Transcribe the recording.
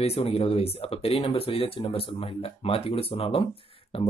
வயசு, உனக்கு 20 வயசு. அப்போ பெரிய நம்பர் சொல்லி தான் சின்ன நம்பர் சொல்லுமா? இல்லை, மாற்றி கூட சொன்னாலும் நம்ம.